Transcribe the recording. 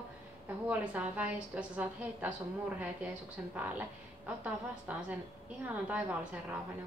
Ja huoli saa väistyä, sä saat heittää sun murheet Jeesuksen päälle ja ottaa vastaan sen ihanan taivaallisen rauhan,